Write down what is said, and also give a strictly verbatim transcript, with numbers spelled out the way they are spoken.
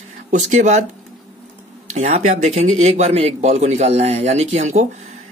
उसके बाद यहाँ पे आप देखेंगे एक बार में एक बॉल को निकालना है, यानी कि हमको।